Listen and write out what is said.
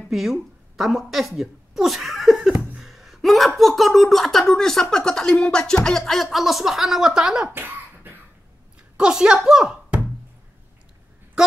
P U tambah S je. Pus. Mengapa kau duduk atas dunia sampai kau tak boleh membaca ayat-ayat Allah Subhanahu Wa Taala? Kau siapa? Kau